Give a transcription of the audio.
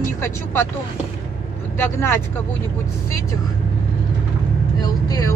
Не хочу потом догнать кого-нибудь с этих ЛТ.